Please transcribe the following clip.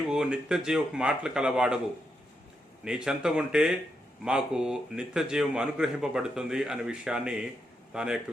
నీవు నిత్య జీవపు మాటలు కలవాడవు, నీ చెంత ఉంటే మాకు నిత్య జీవం అనుగ్రహింపబడుతుంది అనే విషయాన్ని తన యొక్క.